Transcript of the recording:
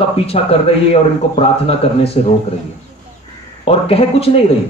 पीछा कर रही है और इनको प्रार्थना करने से रोक रही है और कह कुछ नहीं रही।